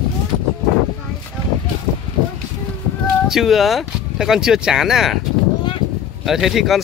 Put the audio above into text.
Chưa? Thế con chưa chán à? Thế thì con.